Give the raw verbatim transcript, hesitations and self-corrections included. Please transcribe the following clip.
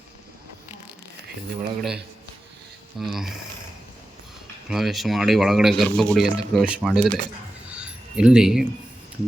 ಇಲ್ಲಿ ಒಳಗಡೆ ಪ್ರವೇಶ ಮಾಡಿ ಒಳಗಡೆ ಗರ್ಭಗುಡಿಯಲ್ಲಿ ಪ್ರವೇಶ ಮಾಡಿದರೆ ಇಲ್ಲಿ.